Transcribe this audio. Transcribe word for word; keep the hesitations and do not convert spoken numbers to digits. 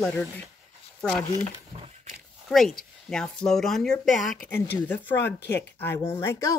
Fluttered froggy. Great. Now float on your back and do the frog kick. I won't let go.